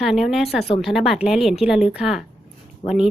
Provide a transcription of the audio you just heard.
ค่ะแน่วแน่สะสมธนบัตรและเหรียญที่ระลึกค่ะ วันนี้